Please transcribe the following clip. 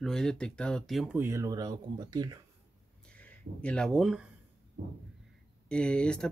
Lo he detectado a tiempo y he logrado combatirlo. El abono. Esta